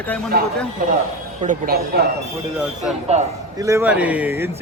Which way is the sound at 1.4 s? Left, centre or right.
Right.